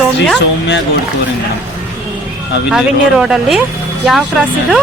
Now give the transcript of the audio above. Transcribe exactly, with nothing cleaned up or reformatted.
Shri Soumya gold covering madam. Avenue ರೋಡಲ್ಲಿ. ಯಾವ cross ಇದು?